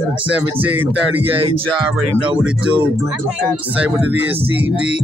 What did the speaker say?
1738, y'all already know what it do. Say What It Is TV.